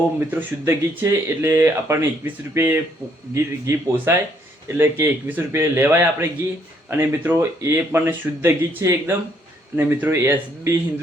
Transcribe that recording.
મિત્રો, શુદ્ધ ઘી છે એટલે આપણને 21 રૂપિયે ઘી પોસાય, એટલે કે 21 રૂપિયે લેવાય આપણે ઘી. અને મિત્રો, એ પણ શુદ્ધ ઘી છે એકદમ. અને મિત્રો, એસબી હિન્દુ.